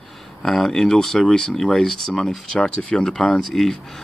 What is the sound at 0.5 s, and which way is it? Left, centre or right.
Speech, centre.